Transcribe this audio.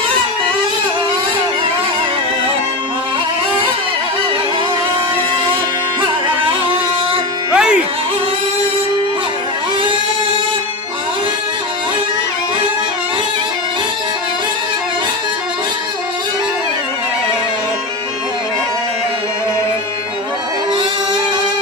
ఏయ్!